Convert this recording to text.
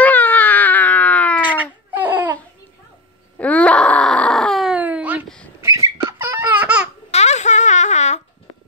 Roar. Roar.